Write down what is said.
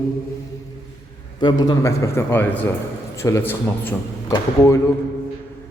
Və buradan mətbəxdən ayrıca çölə çıxmaq üçün qapı qoyulub.